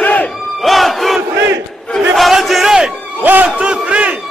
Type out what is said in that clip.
1 2 3 Viva l'Algérie! 1 2 3.